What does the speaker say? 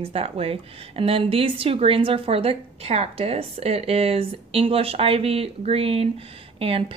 That way. And then these two greens are for the cactus. It is English ivy green and